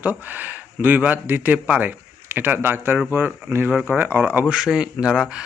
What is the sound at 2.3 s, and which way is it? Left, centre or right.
A man's voice, right.